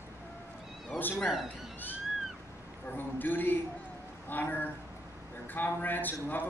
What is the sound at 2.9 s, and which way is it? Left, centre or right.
A man's voice, left.